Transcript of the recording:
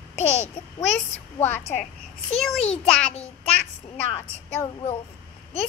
Pig with water. Silly Daddy, that's not the roof. This